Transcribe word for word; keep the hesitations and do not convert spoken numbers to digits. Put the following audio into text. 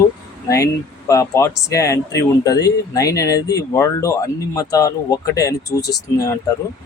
Nine parts గా entry ఉంటది. Nine అనేది వరల్డ్ లో అన్ని మతాలు ఒక్కటే అని సూచిస్తుంది అంటారు.